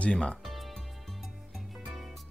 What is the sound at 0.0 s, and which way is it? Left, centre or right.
Speech, centre.